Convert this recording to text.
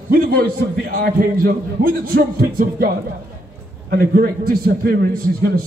With the voice of the archangel, with the trumpet of God, and a great disappearance is going to